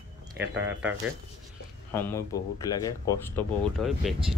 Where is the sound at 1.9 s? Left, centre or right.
Centre.